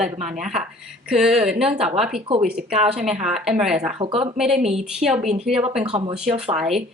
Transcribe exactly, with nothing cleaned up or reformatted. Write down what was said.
อะไรประมาณเนี้ยค่ะ คือเนื่องจากว่าพิษโควิด สิบเก้า ใช่ไหมคะ Emirates อะเขาก็ไม่ได้มีเที่ยวบินที่เรียกว่าเป็น commercial flight.